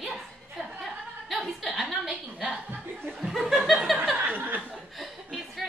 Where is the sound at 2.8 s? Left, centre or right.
Right.